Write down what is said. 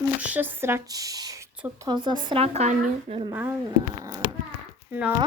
Muszę srać. Co to za sraka nienormalna. No.